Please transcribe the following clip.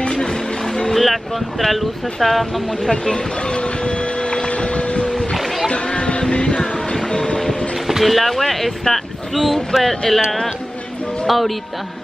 La contraluz se está dando mucho aquí. Y el agua está súper helada ahorita.